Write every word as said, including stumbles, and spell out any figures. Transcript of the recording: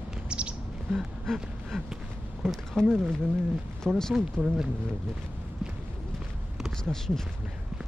こうやってカメラでね、撮れそうで撮れないんだよね。難しいよ、これ。